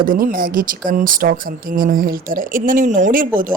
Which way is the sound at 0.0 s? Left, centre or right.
Right.